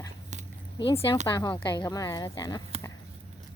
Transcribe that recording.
ได้ยินเสียงฟ้าฮ้องไก่เข้ามาแล้วจ้ะเนาะค่ะ